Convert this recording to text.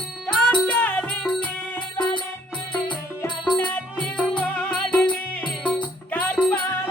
கண்களில் நீர் வடிந்து எண்ணத்தில் ஓடுது. கற்ப.